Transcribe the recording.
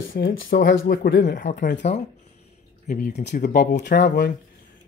And it still has liquid in it. How can I tell? Maybe you can see the bubble traveling.